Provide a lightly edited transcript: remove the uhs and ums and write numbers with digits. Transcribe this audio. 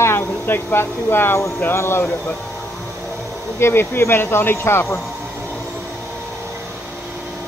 Because it takes about 2 hours to unload it, but we'll give you a few minutes on each hopper.